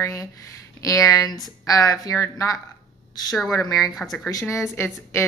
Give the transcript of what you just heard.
And if you're not sure what a Marian consecration is, it's